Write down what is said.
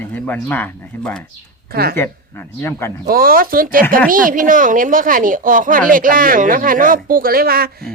เห็นบันมานะเห็นบ่ ค่ะ 07นั่นมีน้ำกัน โอ้07ก็มีพี่น้องเห็นบ่ค่ะนี่ออกฮอดเลขล่างเนาะค่ะเนาะปูก็เลยว่า